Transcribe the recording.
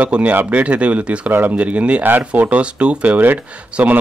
కొన్ని అప్డేట్స్ అయితే వీళ్ళు తీసుకురావడం జరిగింది. Add photos to favourite. So మనం